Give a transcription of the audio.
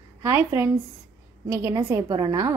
hi friends, இன்றைக்கி என்ன செய்ய போகிறோன்னா,